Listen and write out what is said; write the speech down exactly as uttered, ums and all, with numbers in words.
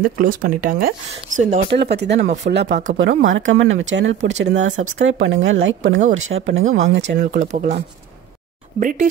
வந்து க்ளோஸ் பண்ணிட்டாங்க. ஸோ இந்த ஹோட்டலை பற்றி தான் நம்ம ஃபுல்லாக பார்க்க போகிறோம். மறக்காமல் நம்ம சேனல் பிடிச்சிருந்தா சப்ஸ்கிரைப் பண்ணுங்கள், லைக் பண்ணுங்கள், ஒரு ஷேர் பண்ணுங்கள். வாங்க சேனலுக்குள்ளே போகலாம். பிரிட்டிஷ்.